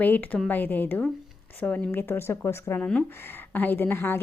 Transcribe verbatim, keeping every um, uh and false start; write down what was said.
Weight ತುಂಬ ಇದೆ ಇದು. ಸೊ ನಿಮಗೆ ತೋರ್ಸೋಕ್ಕೋಸ್ಕರ ನಾನು ಇದನ್ನು ಹಾಗೆ.